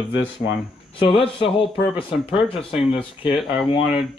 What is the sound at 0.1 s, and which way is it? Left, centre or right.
Speech, left.